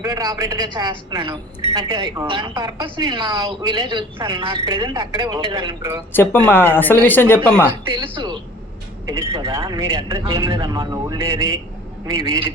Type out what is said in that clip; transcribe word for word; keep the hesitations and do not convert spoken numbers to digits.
Computer operator గా చేస్తున్నాను. నాకు దాని పర్పస్ నేను మా విలేజ్ వచ్చాను. నాకు ప్రెసెంట్ అక్కడే ఉండేదాన్ని బ్రో. చెప్పమ్మా, అసలు విషయం చెప్పమ్మా. తెలుసు. తెలుసు కదా, మీరు అడ్రస్ ఏం లేదమ్మా, నువ్వు ఉండేది మీ వీధి.